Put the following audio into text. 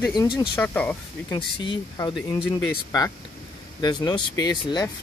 The engine shut off, you can see how the engine bay is packed. There's no space left.